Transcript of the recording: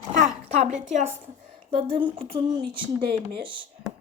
Heh, tableti yasladığım kutunun içindeymiş.